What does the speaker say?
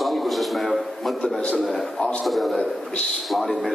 Alguses me mõtleme selle aasta peale, et mis plaanid meil.